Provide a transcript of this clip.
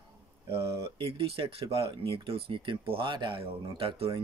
I když se třeba někdo s někým pohádá, jo, no tak to není.